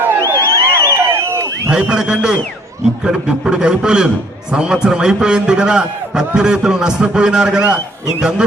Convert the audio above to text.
భయపడకండి, ఇక్కడ ఇప్పటికి అయిపోలేదు, సంవత్సరం అయిపోయింది కదా, పత్తి రైతులు నష్టపోయినారు కదా, ఇంకందరూ.